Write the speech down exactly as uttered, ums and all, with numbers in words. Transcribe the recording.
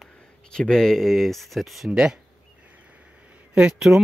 iki B e, statüsünde. Evet, durum.